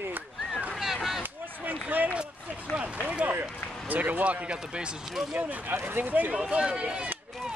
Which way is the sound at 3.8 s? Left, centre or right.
Right.